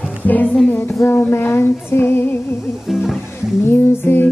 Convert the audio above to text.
Isn't it romantic? Music.